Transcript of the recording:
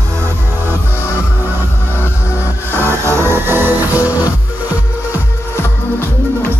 (no speech)